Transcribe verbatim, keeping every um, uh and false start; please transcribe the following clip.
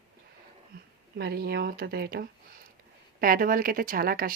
మరి ఏమవుతుందో ఏటో, పేదవాళ్ళకైతే చాలా కష్టం.